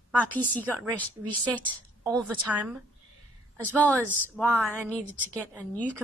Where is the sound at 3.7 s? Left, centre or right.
Centre.